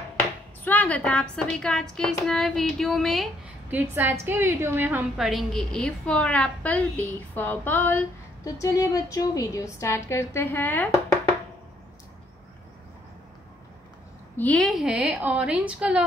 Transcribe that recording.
स्वागत है आप सभी का आज के इस नए वीडियो में। किड्स, आज के वीडियो में हम पढ़ेंगे A for apple, B for ball। तो चलिए बच्चों, वीडियो स्टार्ट करते हैं। ये है ऑरेंज कलर।